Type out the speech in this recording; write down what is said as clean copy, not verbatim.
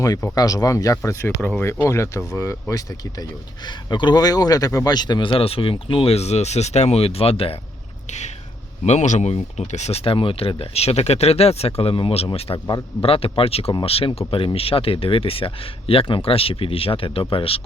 І покажу вам, як працює круговий огляд в ось такій Toyota. Круговий огляд, як ви бачите, ми зараз увімкнули з системою 2D. Ми можемо увімкнути системою 3D. Що таке 3D? Це коли ми можемо ось так брати пальчиком машинку, переміщати і дивитися, як нам краще під'їжджати до перешкод.